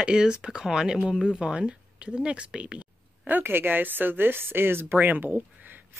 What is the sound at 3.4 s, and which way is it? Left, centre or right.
Speech, right.